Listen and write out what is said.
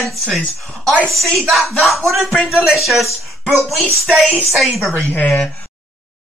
Senses. I see that that would have been delicious, but we stay savoury here.